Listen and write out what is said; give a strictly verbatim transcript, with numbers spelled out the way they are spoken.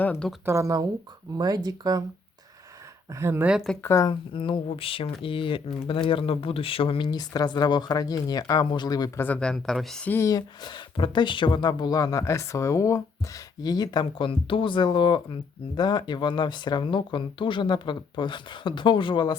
Доктора наук, медика, генетика, ну, в общем, і, наверное, будущого міністра здравоохранения, а можливо, і президента Росії, про те, що вона була на С В О, її там контузило, м, да, і вона все одно контужена про- по- продовжувала.